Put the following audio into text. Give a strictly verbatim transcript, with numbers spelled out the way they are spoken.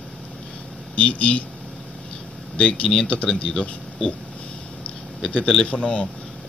I I D quinientos treinta y dos U. Este teléfono